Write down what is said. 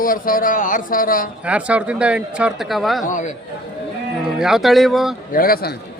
6,500, 6,000. 6,000ದಿಂದ 8,000 ತಕವ. ಹಾಂ, ಅವೇ. ಯಾವ ತಳಿ ಇವು? ಎಳಗ ಸ್ವಾಮಿ.